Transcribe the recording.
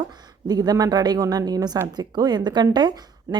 దిగుదామని రెడీగా ఉన్నాను నేను సాత్విక్. ఎందుకంటే.